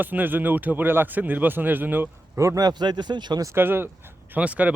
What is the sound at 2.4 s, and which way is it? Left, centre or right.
Speech, right.